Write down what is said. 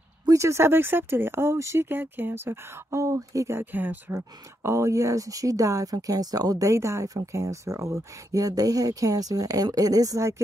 We just have accepted it. Oh, she got cancer. Oh, he got cancer. Oh, yes, she died from cancer. Oh, they died from cancer. Oh, yeah, they had cancer. And it's like